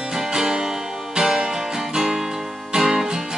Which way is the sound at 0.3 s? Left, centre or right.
Right.